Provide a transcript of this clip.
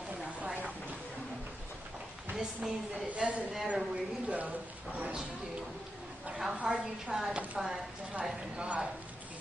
Cannot hide from him. And this means that it doesn't matter where you go or what you do, or how hard you try to hide from God.